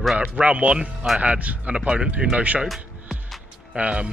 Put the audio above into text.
Round one, I had an opponent who no-showed.